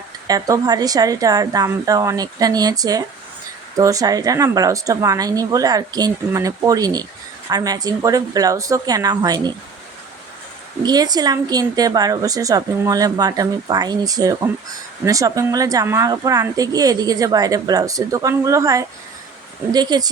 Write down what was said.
এত ভারী শাড়িটার দামটা অনেকটা নিয়েছে। তো শাড়িটা না ব্লাউজটা বানাইনি বলে আর মানে পরিনি, আর ম্যাচিং করে ব্লাউজও কেনা হয়নি। গিয়েছিলাম কিনতে 12 বছর শপিং মলে, বাট আমি পাইনি সেরকম। মানে শপিং মলে জামা কাপড় আনতে গিয়ে এদিকে যে বাইরে ব্লাউজের দোকানগুলো হয় দেখেছি।